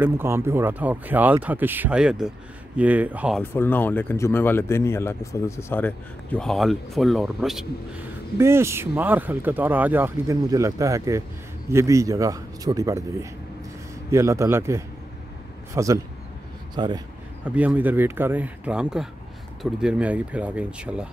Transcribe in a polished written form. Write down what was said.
मुकाम पे हो रहा था और ख़्याल था कि शायद ये हाल फुल ना हो, लेकिन जुम्मे वाले दिन ही अल्लाह के फजल से सारे जो हाल फुल और रश बेशुमार खलकत। और आज आखिरी दिन मुझे लगता है कि ये भी जगह छोटी पड़ जाएगी। ये अल्लाह ताला के फजल सारे। अभी हम इधर वेट कर रहे हैं ट्राम का, थोड़ी देर में आएगी, फिर आगे इंशाल्लाह।